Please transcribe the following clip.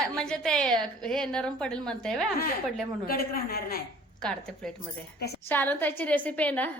म्हणजे ते हे नरम पडेल म्हणताय व्हय, आमटे पडले म्हणून. कडक राहणार नाही. काढते प्लेटमध्ये. शालंताची रेसिपी आहे ना.